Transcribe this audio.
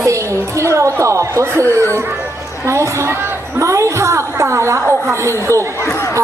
สิ่งที่เราตอบก็คือ ไม่ค่ะ ไม่ค่ะตายละอกหักหนึ่งกลุ่ม